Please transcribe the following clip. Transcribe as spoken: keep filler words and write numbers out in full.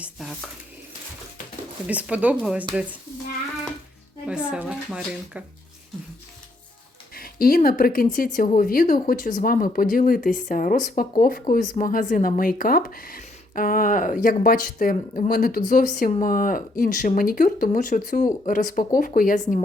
Ось так. Тобі сподобалось, доць? Да. Весела хмаринка. І наприкінці цього відео хочу з вами поділитися розпаковкою з магазина Makeup. Як бачите, в мене тут зовсім інший манікюр, тому що цю розпаковку я знімала.